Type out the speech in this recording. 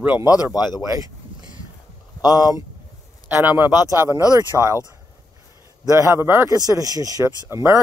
Real mother, by the way. And I'm about to have another child. They have American citizenships, American.